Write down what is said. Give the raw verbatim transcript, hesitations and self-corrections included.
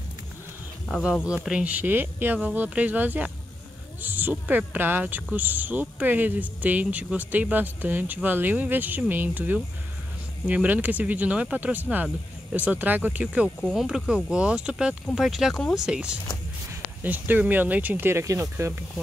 A válvula para encher e a válvula para esvaziar. Super prático, super resistente, gostei bastante, valeu o investimento, viu? Lembrando que esse vídeo não é patrocinado, eu só trago aqui o que eu compro, o que eu gosto, pra compartilhar com vocês. A gente dormiu a noite inteira aqui no camping com